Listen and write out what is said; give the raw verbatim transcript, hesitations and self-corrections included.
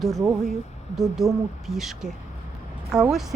Дорогою додому пішки. А ось.